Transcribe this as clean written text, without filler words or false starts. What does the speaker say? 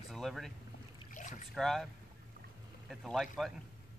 Of Liberty. Subscribe, hit the like button.